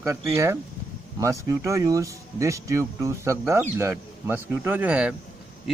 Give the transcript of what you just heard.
करती है। Mosquito use this tube to suck the blood. Mosquito जो है।